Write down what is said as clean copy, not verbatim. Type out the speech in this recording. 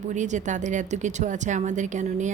পড়ি যে তাদের এত কিছু আছে, আমাদের কেন নেই।